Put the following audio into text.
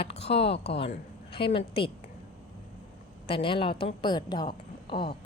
ข้อก่อนให้มันติด แต่เนี้ยเราต้องเปิดดอกออก